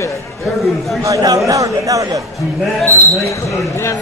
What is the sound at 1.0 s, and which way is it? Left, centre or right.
Speech, right.